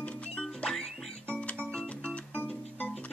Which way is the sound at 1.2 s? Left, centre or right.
Left.